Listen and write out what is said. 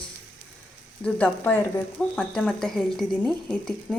ಇದು ದಪ್ಪ ಇರಬೇಕು, ಮತ್ತೆ ಮತ್ತೆ ಹೇಳ್ತಿದ್ದೀನಿ. ಈ ಥಿಕ್ನೆಸ್.